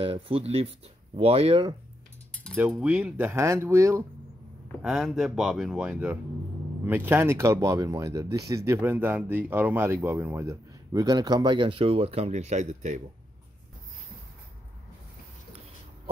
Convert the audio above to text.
Foot lift wire, the wheel, the hand wheel, and the bobbin winder, mechanical bobbin winder. This is different than the automatic bobbin winder. We're going to come back and show you what comes inside the table.